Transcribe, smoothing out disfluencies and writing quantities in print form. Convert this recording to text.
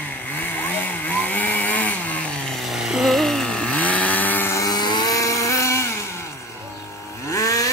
(no speech)